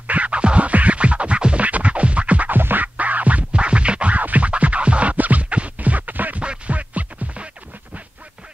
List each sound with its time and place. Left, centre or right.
0.0 s music: right
2.5 s music: right
5.1 s music: right